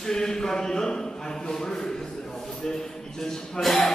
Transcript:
2017까지는 발표를 했어요. 근데 2018년.